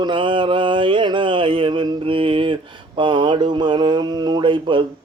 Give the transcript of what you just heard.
நாராயணாயவென்று பாடுமனம் உடை.